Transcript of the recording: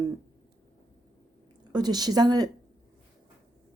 어제 시장을.